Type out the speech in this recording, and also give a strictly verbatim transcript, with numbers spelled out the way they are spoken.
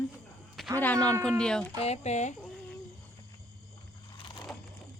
แม่ดานอนคนเดียว เป๊ะเป๊ะ